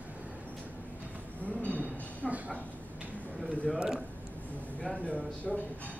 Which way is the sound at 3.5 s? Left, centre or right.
Left.